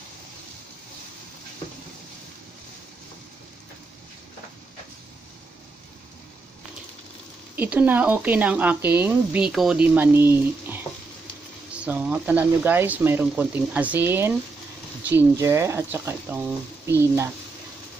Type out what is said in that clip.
Ito na, okay na ang aking biko di mani. So, tandaan nyo guys, mayroong konting asin, ginger, at saka itong peanut.